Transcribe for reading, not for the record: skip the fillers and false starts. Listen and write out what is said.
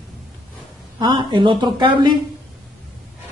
a el otro cable.